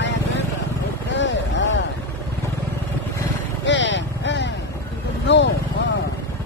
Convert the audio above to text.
Okay. Yeah, no.